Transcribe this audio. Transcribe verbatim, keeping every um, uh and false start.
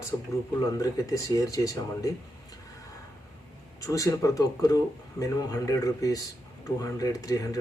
గ్రూపుల్లో అందరికైతే షేర్ చేశామండి. చూసిన ప్రతి ఒక్కరూ minimum hundred rupees, two hundred, three hundred.